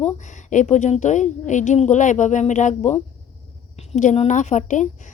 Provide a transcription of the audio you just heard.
এই পর্যন্তই। এই ডিমগুলো এভাবে আমি রাখবো যেন না ফাটে।